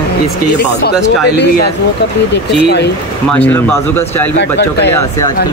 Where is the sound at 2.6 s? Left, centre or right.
Left.